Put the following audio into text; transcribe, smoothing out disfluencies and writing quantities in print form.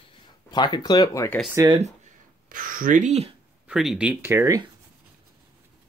Pocket clip, like I said, pretty deep carry.